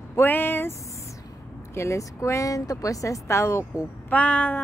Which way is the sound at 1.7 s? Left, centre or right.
Left.